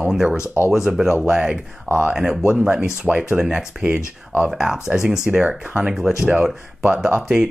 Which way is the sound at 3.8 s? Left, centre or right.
Right.